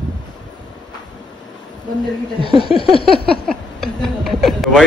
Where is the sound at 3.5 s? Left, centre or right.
Centre.